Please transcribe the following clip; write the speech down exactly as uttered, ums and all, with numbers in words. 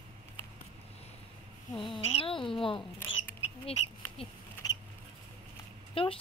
うん、もう。どうし